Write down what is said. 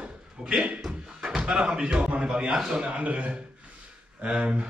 Okay? Na, da haben wir hier auch mal eine Variante und eine andere.